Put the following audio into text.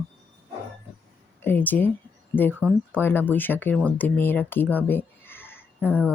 এই যে দেখুন, পয়লা বৈশাখের মধ্যে মেয়েরা কিভাবে।